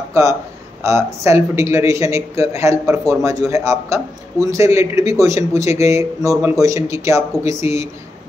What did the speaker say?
आपका self declaration, एक health pro forma जो है आपका, उनसे रिलेटेड भी क्वेश्चन पूछे गए। नॉर्मल क्वेश्चन कि क्या आपको किसी